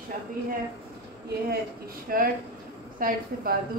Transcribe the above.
शफी है। ये है इसकी शर्ट, साइड से बाजू।